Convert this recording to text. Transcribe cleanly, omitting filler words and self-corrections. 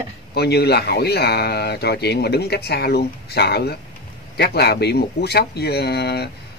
Coi như là hỏi là trò chuyện mà đứng cách xa luôn, sợ á. Chắc là bị một cú sốc.